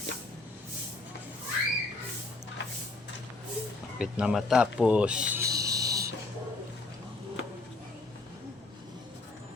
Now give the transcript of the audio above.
Kapit na matapos.